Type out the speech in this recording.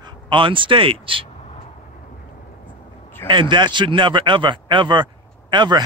on stage. And that should never, ever, ever, ever